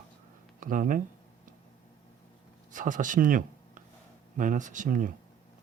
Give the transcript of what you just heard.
그 다음에 4, 4, 16 마이너스 16.